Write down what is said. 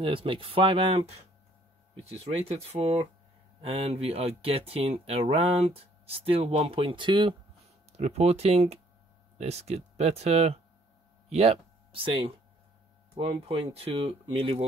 Let's make 5 amp, which is rated for, and we are getting around still 1.2 reporting. Let's get better. Yep, same, 1.2 millivolt.